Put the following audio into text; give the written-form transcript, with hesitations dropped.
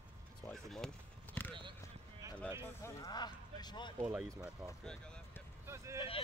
Twice a month, and that's all I use my car for.